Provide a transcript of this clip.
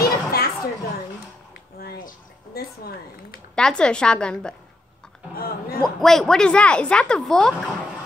Need a faster gun, like this one. That's a shotgun, but... Oh, no. Wait, what is that? Is that the Volk?